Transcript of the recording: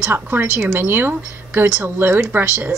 Top corner to your menu, go to Load Brushes.